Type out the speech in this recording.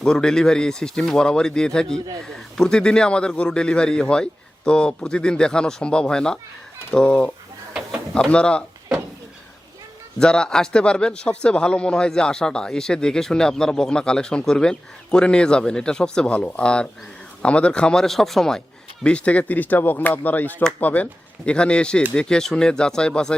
গরু ডেলিভারি এই সিস্টেম বরাবরই দিয়ে থাকি। প্রতিদিনই আমাদের গরু ডেলিভারি হয়, তো প্রতিদিন দেখানো সম্ভব হয় না। তো আপনারা যারা আসতে পারবেন, সবচেয়ে ভালো মনে হয় যে আসাটা, এসে দেখে শুনে আপনারা বকনা কালেকশন করবেন, করে নিয়ে যাবেন, এটা সবচেয়ে ভালো। আর আমাদের খামারে সব সময় 20 থেকে 30টা বকনা আপনারা স্টক পাবেন। এখানে এসে দেখে শুনে যাচাই বাছাই।